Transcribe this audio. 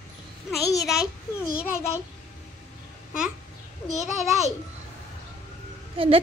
Này gì đây? Cái gì đây đây? Hả? Gì đây đây? Cái đít.